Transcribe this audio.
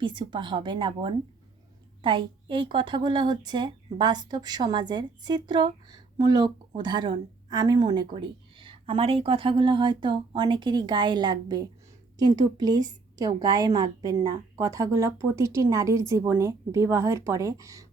পিছুপা হবে না বোন। তাই এই কথাগুলো হচ্ছে বাস্তব সমাজের চিত্রমূলক উদাহরণ আমি মনে করি। আমার এই কথাগুলো হয়তো অনেকেরই গায়ে লাগবে, কিন্তু প্লিজ কেউ গায়ে মাখবেন না। কথাগুলো প্রতিটি নারীর জীবনে বিবাহের পরে।